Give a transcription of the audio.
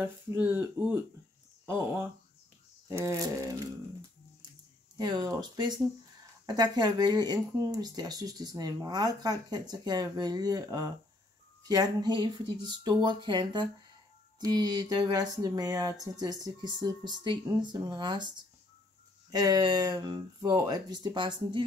Flyde ud over herude over spidsen. Og der kan jeg vælge enten, hvis jeg synes, det er sådan en meget græn kant, så kan jeg vælge at fjerne den helt, fordi de store kanter, der vil være sådan lidt mere tendens til, at kan sidde på stenen som en rest. Hvor at hvis det er bare sådan en lille